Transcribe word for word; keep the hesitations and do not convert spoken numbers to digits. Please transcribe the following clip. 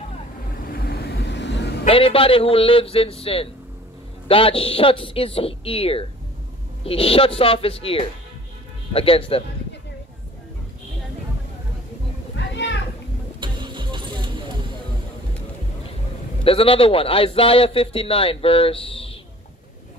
Anybody who lives in sin, God shuts his ear. He shuts off his ear against them. There's another one. Isaiah fifty-nine, verse